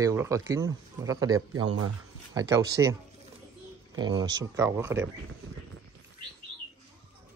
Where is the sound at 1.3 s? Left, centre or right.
Right.